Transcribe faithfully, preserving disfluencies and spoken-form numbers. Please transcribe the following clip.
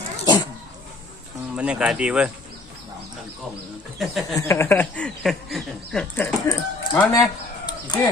อืมบรรยากาศดีเว้ย มาแน่